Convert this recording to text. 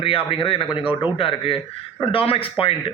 அப்படிங்கிறது எனக்கு கொஞ்சம் டவுட்டாக இருக்குது. அப்புறம் டாமெக்ஸ் பாயிண்ட்.